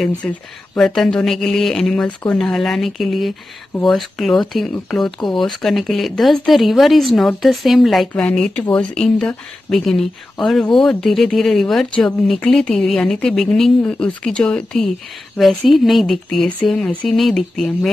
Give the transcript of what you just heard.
Utensils, बर्तन धोने के लिए, एनिमल्स को नहलाने के लिए, wash clothing, cloth को वॉश करने के लिए। Thus the river is not the same like when it was in the beginning. और वो धीरे धीरे रिवर जब निकली थी, यानी कि बिगिनिंग उसकी जो थी वैसी नहीं दिखती है, सेम वैसी नहीं दिखती है।